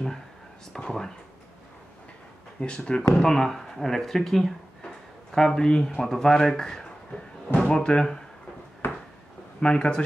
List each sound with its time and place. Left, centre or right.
0.7 s speech: centre
2.6 s speech: left
8.8 s a sound: left
9.6 s speech: centre